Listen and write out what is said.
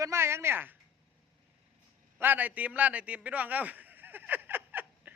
พิ่นมาหยังเนี่ย ร้านไอติม ร้านไอติมพี่น้องครับ